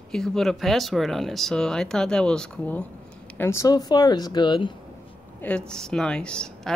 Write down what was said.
You could put a password on it, so I thought that was cool. And so far it's good. It's nice. I